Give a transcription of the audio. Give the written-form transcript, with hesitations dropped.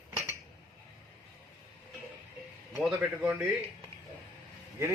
మూత పెట్టుకోండి.